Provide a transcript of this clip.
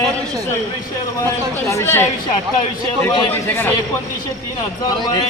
2600 रुपये, 2700, 2800 रुपये, 2900, 3000 रुपये.